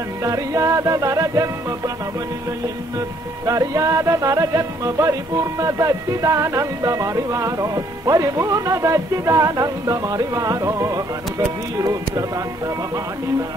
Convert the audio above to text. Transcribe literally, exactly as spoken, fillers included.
கண்டறியாத நரஜன்ம பிரணவ நிலையின் அறியாத நரஜன்ம பரிபூர்ண சச்சிதானந்தம் அறிவாரோ, பரிபூர்ண சச்சிதானந்தம் அறிவாரோ. அனுத ஸ்ரீருத்ர தாண்டவமாடினார்.